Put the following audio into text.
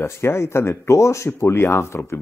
Μοιρασιά ήτανε τόσοι πολλοί άνθρωποι.